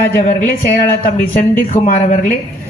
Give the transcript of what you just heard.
அவர்களே, செயலாளர் தம்பி செந்தில்குமார் அவர்களே,